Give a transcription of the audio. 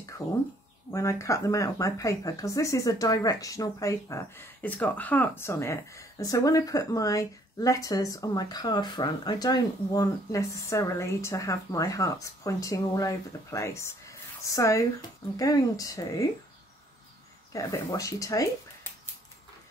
When I cut them out of my paper, because this is a directional paper, it's got hearts on it, and so when I put my letters on my card front, I don't want necessarily to have my hearts pointing all over the place. So I'm going to get a bit of washi tape.